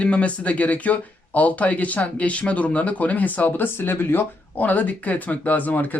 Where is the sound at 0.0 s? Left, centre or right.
Left.